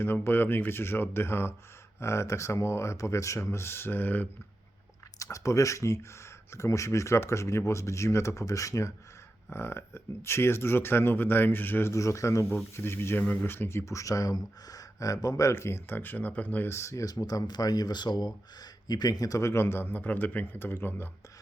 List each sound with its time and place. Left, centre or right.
0.0 s speech: left
5.2 s speech: left
9.5 s speech: left
11.9 s speech: left
12.7 s speech: left
15.5 s speech: left
16.6 s speech: left